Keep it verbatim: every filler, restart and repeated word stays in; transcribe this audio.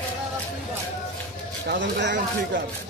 কাজলটা এখন ঠিক আছে।